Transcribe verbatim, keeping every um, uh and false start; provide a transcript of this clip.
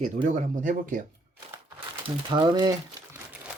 노력을 한번 해볼게요. 그럼 다음에.